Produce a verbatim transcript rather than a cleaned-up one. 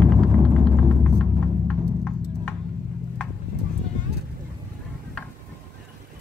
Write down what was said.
(no speech)